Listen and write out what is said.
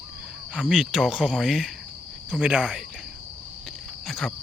มีดจ่อคอหอย ก็ไม่ได้ นะครับ